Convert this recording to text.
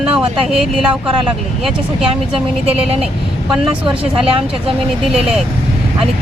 न होता हे लिलाव करायला लागले. याच्यासाठी आम्ही जमिनी दिलेल्या नाही. 50 वर्ष झाले आमच्या जमिनी दिलेल्या आहेत आणि.